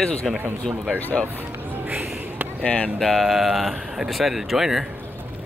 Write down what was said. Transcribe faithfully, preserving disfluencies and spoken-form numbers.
Liz was gonna come Zumba by herself, and uh, I decided to join her.